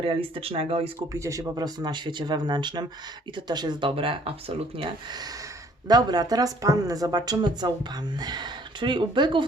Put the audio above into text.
Materialistycznego i skupicie się po prostu na świecie wewnętrznym i to też jest dobre, absolutnie. Dobra, teraz panny, zobaczymy, co u panny. Czyli u byków.